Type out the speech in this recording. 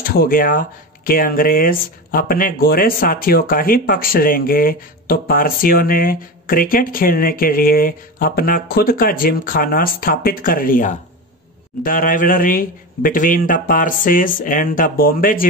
हो गया कि अंग्रेज अपने गोरे साथियों का ही पक्ष लेंगे, तो पारसियों ने क्रिकेट खेलने के लिए अपना खुद का जिमखाना स्थापित कर लिया। The rivalry between the Parsis and the Bombay.